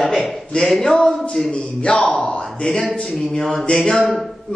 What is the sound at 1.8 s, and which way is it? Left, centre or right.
A man's voice, left.